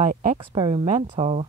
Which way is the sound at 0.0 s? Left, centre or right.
Right.